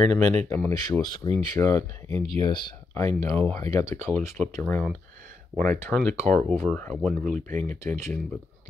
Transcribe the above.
In a minute, I'm going to show a screenshot, and yes, I know I got the colors flipped around. When I turned the car over, I wasn't really paying attention, but